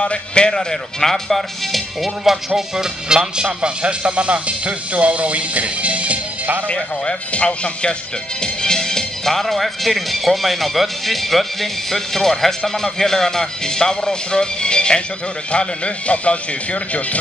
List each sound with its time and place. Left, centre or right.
0.0 s speech: left; by 3.2 s centre
3.6 s speech: right
6.7 s speech: left
8.4 s speech: centre; by 17.2 s left